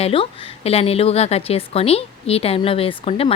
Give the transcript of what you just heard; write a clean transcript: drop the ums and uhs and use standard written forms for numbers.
ఇలా నిలువుగా కట్ చేసుకొని ఈ టైంలో వేసుకుంటే.